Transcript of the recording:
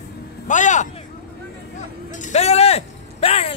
¡Vaya! ¡Pégale! ¡Pégale!